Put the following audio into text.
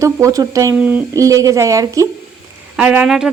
প্রচুর টাইম লেগে যায় আর কি। আর রান্নাটা।